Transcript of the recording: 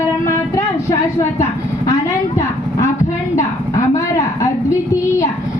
ಮಾತ್ರ ಶಾಶ್ವತ, ಅನಂತ, ಅಖಂಡ, ಅಮರ, ಅದ್ವಿತೀಯ.